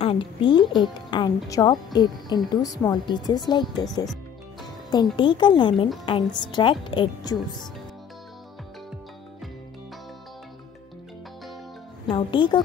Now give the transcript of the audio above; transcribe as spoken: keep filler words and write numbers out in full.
And peel it and chop it into small pieces like this. Then take a lemon and extract its juice. Now take a